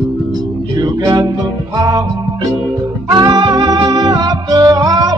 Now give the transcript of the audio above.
You got the power. After.